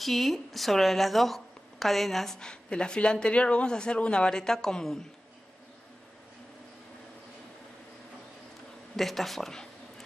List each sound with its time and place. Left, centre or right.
0.0 s a woman's voice: centre
2.4 s speech: centre
8.9 s a woman's voice: centre